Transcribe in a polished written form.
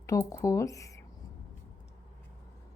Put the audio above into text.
9.